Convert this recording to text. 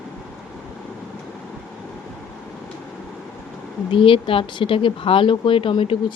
দিয়ে সেটাকে ভালো করে টমেটো কুচি।